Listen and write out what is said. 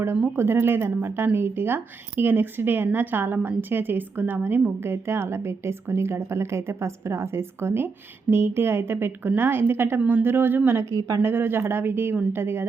కుదరలేదనమాట నీట్గా. ఇక next day అన్నా చాలా మంచిగా చేసుకుందామని ముగ్గు అయితే అలా పెట్టేసుకొని గడపలకైతే పసుపు రాసేసుకొని నీట్గా అయితే పెట్టుకున్నా. ఎందుకంటే ముందు రోజు మనకి పండగ రోజు హడావిడి ఉంటుంది కదా.